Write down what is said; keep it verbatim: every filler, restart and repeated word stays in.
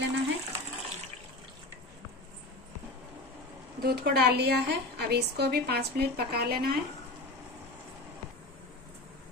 लेना है। दूध को डाल लिया है। अभी इसको भी पाँच मिनट पका लेना है।